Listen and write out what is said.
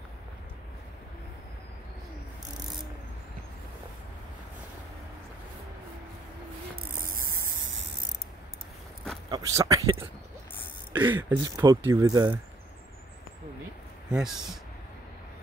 Oh, sorry. I just poked you with a... Who, me? Yes.